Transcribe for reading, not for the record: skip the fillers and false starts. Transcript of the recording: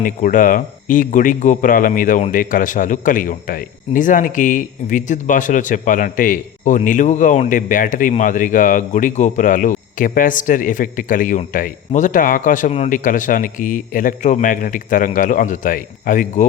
కూడా ఈ గుడి గోపురాల మీద ఉండే కలశాలు కలిగి ఉంటాయి. నిజానికి విద్యుత్ భాషలో చెప్పాలంటే ఓ నిలువుగా ఉండే బ్యాటరీ మాదిరిగా గుడి గోపురాలు కెపాసిటర్ ఎఫెక్ట్ కలిగి ఉంటాయి. మొదట ఆకాశం నుండి కలశానికి ఎలక్ట్రోమాగ్నెటిక్ తరంగాలు అందుతాయి. అవి.